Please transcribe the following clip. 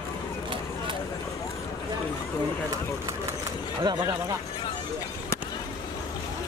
बघा बघा बघा.